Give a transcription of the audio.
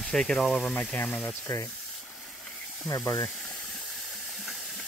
Shake it all over my camera, that's great. Come here, bugger.